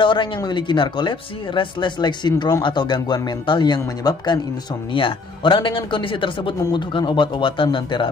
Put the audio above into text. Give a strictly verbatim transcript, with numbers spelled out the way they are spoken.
Orang yang memiliki narkolepsi, restless leg syndrome, atau gangguan mental yang menyebabkan insomnia. Orang dengan kondisi tersebut membutuhkan obat-obatan dan terapi.